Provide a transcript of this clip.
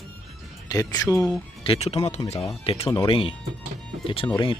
대추 토마토입니다. 대추 노랭이. 대추 노랭이.